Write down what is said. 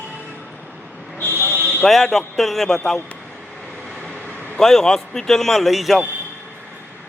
કયા ડૉક્ટરને બતાવું, કઈ હોસ્પિટલમાં લઈ જાઉં?